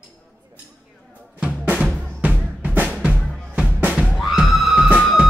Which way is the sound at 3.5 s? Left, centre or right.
Centre.